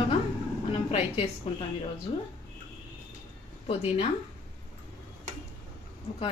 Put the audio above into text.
మనం ఫ్రై చేసుకుంటాం ఈరోజు. పుదీనా ఒక